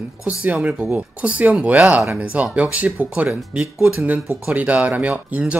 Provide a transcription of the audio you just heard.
콧수염을 보고 콧수염 뭐야? 라면서 역시 보컬은 믿고 듣는 보컬이다 라며 인정.